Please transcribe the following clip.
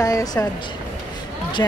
Tayo sa.